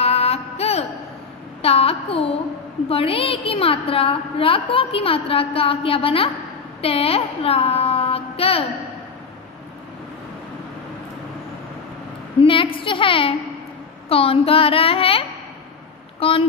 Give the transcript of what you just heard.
ता को बड़े ए की मात्रा, रा को आ की मात्रा, का क्या बना? तैराक। नेक्स्ट है कौन गा रहा है? कौन?